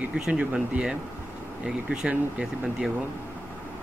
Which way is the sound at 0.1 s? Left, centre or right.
Centre.